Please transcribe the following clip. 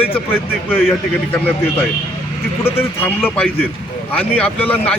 प्रयत्न या ठिकाणी करण्यात येत आहे. ती कुठेतरी थांबलं पाहिजे आणि आपल्याला.